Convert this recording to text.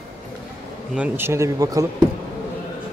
Bunların içine de bir bakalım.